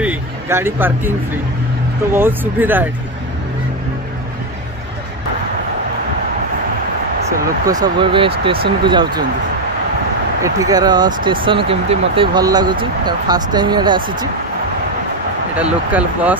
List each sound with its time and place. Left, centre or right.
0.0 s speech: centre
2.1 s speech: centre
7.6 s speech: centre
10.4 s speech: centre
15.5 s speech: centre